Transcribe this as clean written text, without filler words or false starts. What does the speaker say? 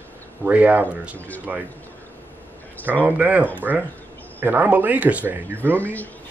Ray Allen or some shit. Like, calm down, bruh. And I'm a Lakers fan, you feel me?